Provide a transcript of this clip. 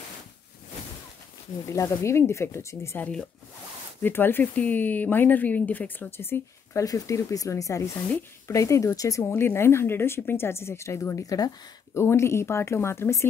ఇలాగ weaving defect వచ్చింది శారీలో. ఇది 1250 మైనర్ వీవింగ్ డిఫెక్ట్స్లో వచ్చేసి 1250 రూపీస్లోని శారీస్ అండి. ఇప్పుడైతే ఇది వచ్చేసి only 900, shipping charges extra. ఇదిగోండి ఇక్కడ ఓన్లీ ఈ పార్ట్లో మాత్రమే.